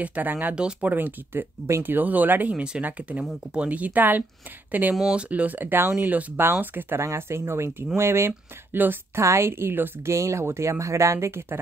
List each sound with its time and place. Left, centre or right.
0.0 s speech: right
0.6 s speech: centre
0.8 s speech: right
2.5 s speech: centre; by 7.0 s right
7.0 s a woman's voice: right
8.3 s speech: right
9.1 s a woman's voice: right
10.1 s speech: right